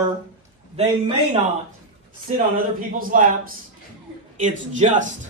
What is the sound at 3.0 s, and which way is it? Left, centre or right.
A man's voice, right.